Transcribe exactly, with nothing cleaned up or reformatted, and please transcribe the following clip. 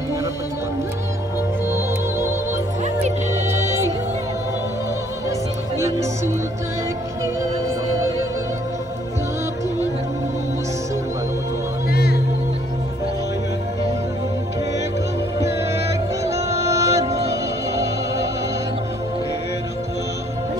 Ing sukal king kakung pusu.